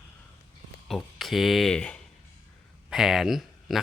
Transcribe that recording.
โอเค แผนนะ